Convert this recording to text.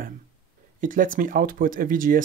It lets me output a VGS